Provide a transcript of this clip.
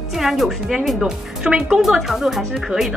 竟然有时间运动，说明工作强度还是可以的。